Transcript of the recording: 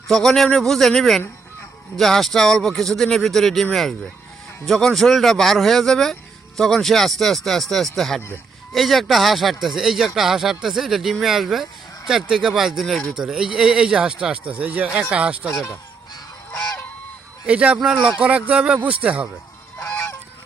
তখনই আপনি বুঝে নেবেন যে হাঁসটা অল্প কিছুদিনের ভিতরে ডিমে আসবে। যখন শরীরটা বার হয়ে যাবে তখন সে আস্তে আস্তে আস্তে আস্তে হাঁটবে। এই যে একটা হাঁস হাঁটতেছে, এই যে একটা হাঁস হাঁটতেছে, এটা ডিমে আসবে 4 থেকে 5 দিনের ভিতরে। এই এই এই যে হাঁসটা আসতেছে, এই যে একা হাঁসটা যেটা, এটা আপনার লক্ষ্য রাখতে হবে, বুঝতে হবে।